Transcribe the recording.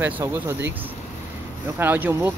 Sou Augusto Rodrigues, meu canal de humor.